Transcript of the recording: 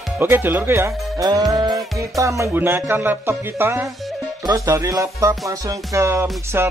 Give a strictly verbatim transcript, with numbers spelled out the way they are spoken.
Oke dulurku ya, eh, kita menggunakan laptop kita, terus dari laptop langsung ke mixer.